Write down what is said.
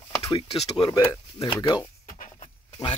Tweak just a little bit. There we go.